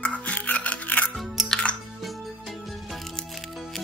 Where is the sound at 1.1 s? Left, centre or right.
Centre.